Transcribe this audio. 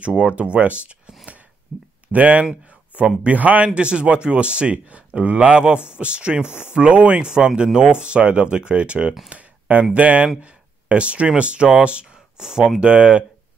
Toward the west. Then from behind, this is what we will see: a lava stream flowing from the north side of the crater, and then a stream starts from the